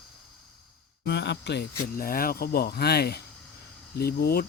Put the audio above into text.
เมื่ออัปเกรดเสร็จแล้วเขาบอกให้ Reboot.